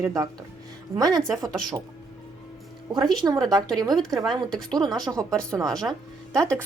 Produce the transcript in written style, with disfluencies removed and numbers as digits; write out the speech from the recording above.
Редактор. В мене це Photoshop. У графічному редакторі ми відкриваємо текстуру нашого персонажа та текстуру.